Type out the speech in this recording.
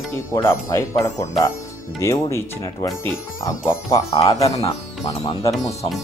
కూడా భయపడకుండా దేవుడు ఇచ్చినటువంటి ఆ గొప్ప ఆదరణ మనమందరము.